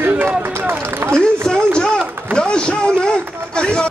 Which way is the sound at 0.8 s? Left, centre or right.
Right.